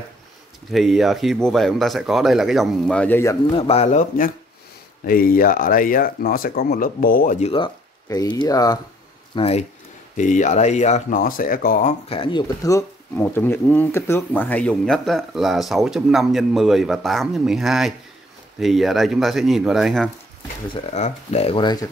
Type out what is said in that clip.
Thì khi mua về chúng ta sẽ có đây là cái dòng dây dẫn 3 lớp nhé. Thì ở đây á, nó sẽ có một lớp bố ở giữa cái này. Thì ở đây nó sẽ có khá nhiều kích thước. Một trong những kích thước mà hay dùng nhất á, là 6.5 x 10 và 8 x 12. Thì ở đây chúng ta sẽ nhìn vào đây ha. Tôi sẽ để qua đây cho.